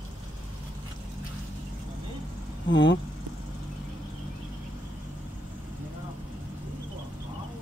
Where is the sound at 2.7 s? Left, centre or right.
Left.